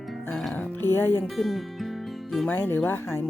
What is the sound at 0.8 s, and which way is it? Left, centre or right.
Speech, left.